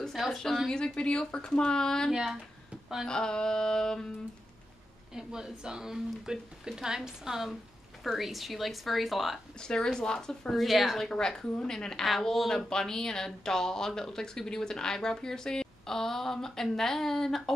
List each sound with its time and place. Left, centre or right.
0.1 s a woman's voice: centre
0.7 s speech: centre
3.1 s speech: centre
5.1 s speech: centre
9.6 s speech: centre